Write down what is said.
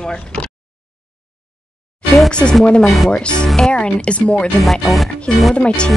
Work. Felix is more than my horse. Aaron is more than my owner. He's more than my team.